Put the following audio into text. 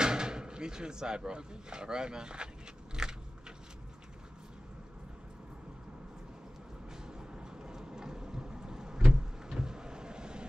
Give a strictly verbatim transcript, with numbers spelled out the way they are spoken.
Meet you inside, bro. Okay. All right, man.